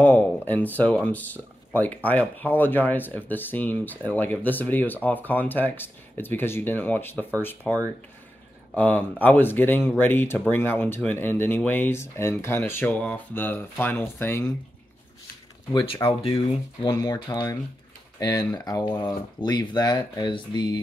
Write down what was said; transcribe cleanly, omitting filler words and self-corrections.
And so I'm like, I apologize if this seems like if this video is off context, it's because you didn't watch the first part. I was getting ready to bring that one to an end anyways and kind of show off the final thing, which I'll do one more time, and I'll leave that as the